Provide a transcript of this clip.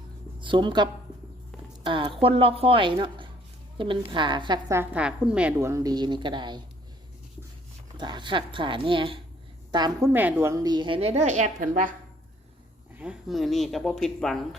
สมกับ คนรอคอยเนาะ ที่มันถ่าคักซะถ่าคุณแม่ดวงดีนี่ก็ได้ ถ่าคักถ่าเนี่ย ตามคุณแม่ดวงดีให้ในเด้อแอดเพิ่นว่า มือนี้ก็บ่ผิดหวัง